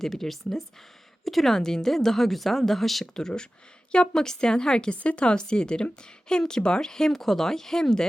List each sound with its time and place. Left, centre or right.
0.0 s a woman's voice: centre